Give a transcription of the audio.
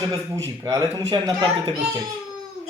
Że bez buzika, ale to musiałem naprawdę tego chcieć.